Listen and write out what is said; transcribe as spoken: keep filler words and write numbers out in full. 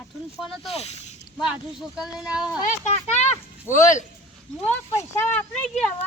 આઠું phone હતો, મારા આઠું છોકરા લઈને આવે. અરે કાકા. બોલ. હું પૈસા વાપરી ગયા.